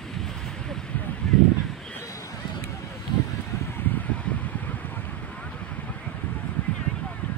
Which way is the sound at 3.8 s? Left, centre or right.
Left.